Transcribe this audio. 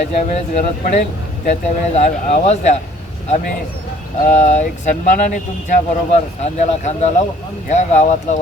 ज्या वेळेस गरज पडेल त्या त्यावेळेस आवाज द्या. आम्ही एक सन्मानाने तुमच्याबरोबर खांद्याला खांदा लावू. ह्या गावातला.